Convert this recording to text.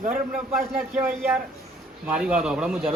ઘર પાસ ના કહેવાય યાર. મારી વાત સાંભળો, હું.